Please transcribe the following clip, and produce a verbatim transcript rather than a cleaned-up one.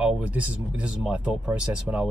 I was, this is, this is my thought process when I